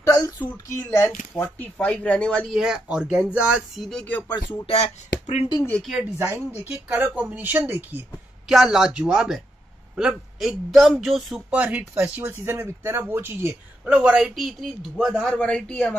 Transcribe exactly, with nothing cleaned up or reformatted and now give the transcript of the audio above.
Total suit की length पैंतालीस रहने वाली है। ऑर्गेन्जा सीधे के ऊपर सूट है। प्रिंटिंग देखिए, डिजाइनिंग देखिए, कलर कॉम्बिनेशन देखिए, क्या लाजवाब है। मतलब एकदम जो super hit festival season में बिकता है ना वो चीज है। मतलब वैरायटी इतनी धुआंधार वैरायटी है।